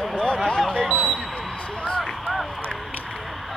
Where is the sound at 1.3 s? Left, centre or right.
Left.